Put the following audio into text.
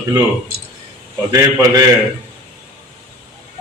సభ్యులు పదే పదే.